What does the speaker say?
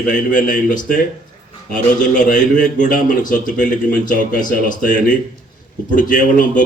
Railway లైన్లు వస్తే ఆ రోజుల్లో రైల్వేకి కూడా మనకు సత్తుపల్లికి మంచి అవకాశాలు వస్తాయని, ఇప్పుడు కేవలం.